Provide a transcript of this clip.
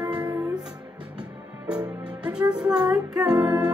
And just like